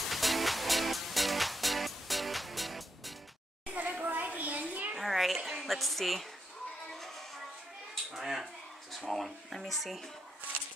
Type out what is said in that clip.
All right, let's see. Oh yeah, it's a small one. Let me see.